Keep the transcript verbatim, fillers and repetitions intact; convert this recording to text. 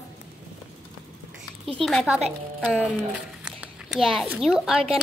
You see my puppet? Um, yeah, you are gonna.